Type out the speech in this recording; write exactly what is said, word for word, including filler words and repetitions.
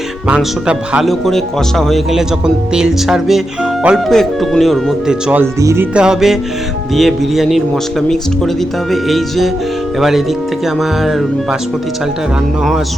মাংসটা ভালো করে কষা হয়ে গেলে যখন তেল ছাড়বে, অল্প একটুকুনি ওর মধ্যে জল দিয়ে দিতে হবে, দিয়ে বিরিয়ানির মশলা মিক্সড করে দিতে হবে। এই যে এবার এদিক থেকে আমার বাসমতি চালটা রান্না হওয়া।